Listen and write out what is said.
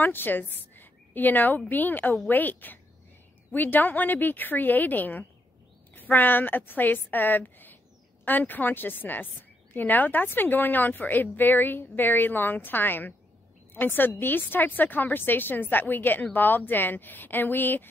Conscious, you know, being awake. We don't want to be creating from a place of unconsciousness. You know, that's been going on for a very, very long time. And so these types of conversations that we get involved in and we